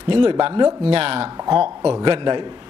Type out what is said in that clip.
Những người bán nước nhà họ ở gần đấy.